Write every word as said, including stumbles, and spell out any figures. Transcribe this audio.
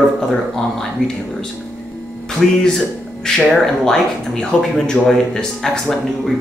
Of other online retailers. Please share and like, and we hope you enjoy this excellent new